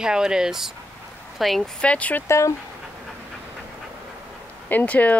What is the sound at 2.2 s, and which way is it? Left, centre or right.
Speech, left.